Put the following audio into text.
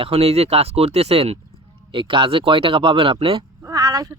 এখন এই যে কাজ করতেছেন, এই কাজে কয় টাকা পাবেন আপনি? 250।